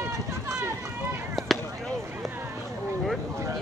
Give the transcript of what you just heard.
Good.